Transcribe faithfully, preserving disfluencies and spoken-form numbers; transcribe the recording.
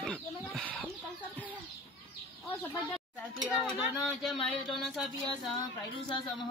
Sa ki o do na che mai do na sa pia sa kai lu sa sa.